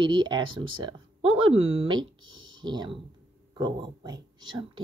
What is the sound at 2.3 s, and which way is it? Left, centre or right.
Clicking, right.